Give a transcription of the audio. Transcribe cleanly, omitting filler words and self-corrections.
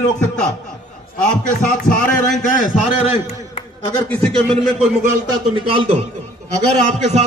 रोक सकता। आपके साथ सारे रैंक हैं, सारे रैंक। अगर किसी के मन में कोई मुगालता है तो निकाल दो। अगर आपके साथ।